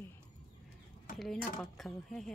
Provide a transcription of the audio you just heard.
Thì lấy nó có khởi.